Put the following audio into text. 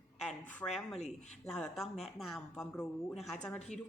And family เราจะต้องแนะนำความรู้นะคะ เจ้าหน้าที่ทุก